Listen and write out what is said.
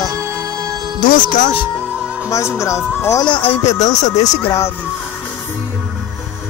Duas caixas, mais um grave. Olha a impedância desse grave.